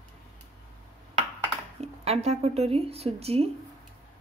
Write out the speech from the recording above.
ଆଧା କଟୋରୀ ସୁଜି।